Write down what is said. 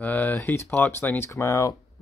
Heater pipes, they need to come out.